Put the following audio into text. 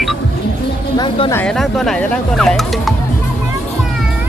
นั่งตัวไหนนั่งตัวไหนจะนั่งตัวไหน